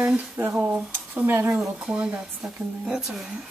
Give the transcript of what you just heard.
The whole, so bad her little claw got stuck in there. That's all right.